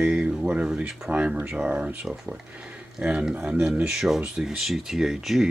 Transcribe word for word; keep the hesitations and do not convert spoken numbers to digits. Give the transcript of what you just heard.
Whatever these primers are and so forth. And, and then this shows the C T A G.